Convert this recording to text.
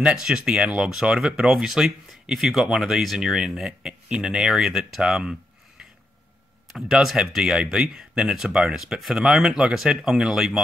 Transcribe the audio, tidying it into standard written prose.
And that's just the analog side of it. But obviously, if you've got one of these and you're in an area that does have DAB, then it's a bonus. But for the moment, like I said, I'm going to leave my